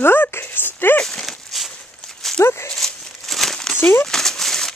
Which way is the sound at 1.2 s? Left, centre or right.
Centre.